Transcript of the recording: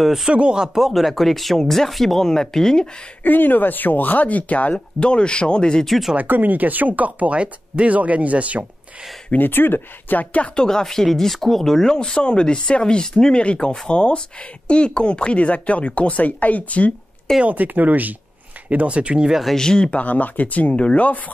Second rapport de la collection Xerfi Brand Mapping, une innovation radicale dans le champ des études sur la communication corporate des organisations. Une étude qui a cartographié les discours de l'ensemble des services numériques en France, y compris des acteurs du conseil IT et en technologie. Et dans cet univers régi par un marketing de l'offre,